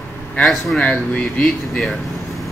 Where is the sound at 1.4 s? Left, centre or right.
Centre.